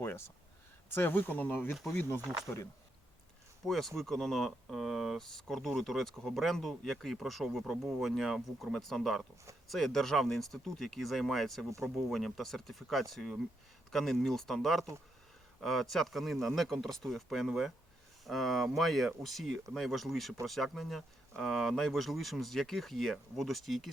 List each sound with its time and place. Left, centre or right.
0.9 s speech: left
3.7 s speech: centre